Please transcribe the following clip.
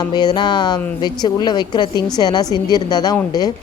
நம்ம எதனா வச்சு உள்ளே வைக்கிற திங்ஸ் எதனா சிந்தியிருந்தால் தான் உண்டு.